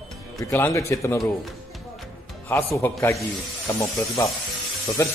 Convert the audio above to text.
ವಿಕಲಾಂಗಚೇತನರು ಹಾಸುಹೊಕ್ಕಾಗಿ ತಮ್ಮ ಪ್ರತಿಭಾ ಪ್ರದರ್ಶನ.